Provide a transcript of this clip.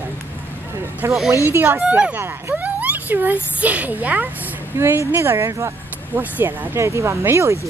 他说我一定要写下来。他们为什么写呀？因为那个人说，我写了这个地方没有。